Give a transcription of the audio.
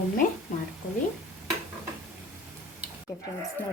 ಒಮ್ಮೆ ಮಾಡ್ಕೊಳ್ಳಿ. Okay friends, ನೋಡಿ.